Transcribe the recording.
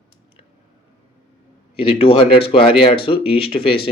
ఇది 200 square yards, east facing.